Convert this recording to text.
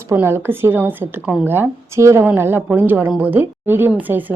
Spoon அளவுக்கு சீரகம் சேர்த்துக்கோங்க. சீரகம் நல்லா பொரிஞ்சு வரும்போது மீடியம் சைஸ்.